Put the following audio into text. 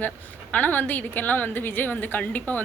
ஆனால் வந்து இதுக்கெல்லாம் வந்து விஜய் வந்து கண்டிப்பாக.